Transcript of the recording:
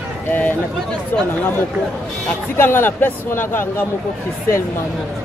Na petite sœur na nga moko atika nga na place wana kaka nga moko, Christelle mama.